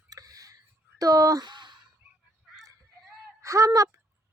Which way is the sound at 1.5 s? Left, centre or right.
Right.